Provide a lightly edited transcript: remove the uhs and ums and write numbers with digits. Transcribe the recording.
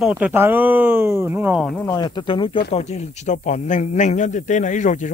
Tau tawg tag, hnub no yog thawj hnub cuab tau ces tsis tau pom neeg nyob ntiaj teb no ib zaug ces.